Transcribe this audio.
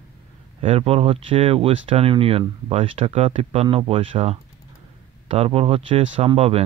এরপর হচ্ছে western union 22 টাকা 53 পয়সা। তারপর হচ্ছে সাম্বা ব্যাংক।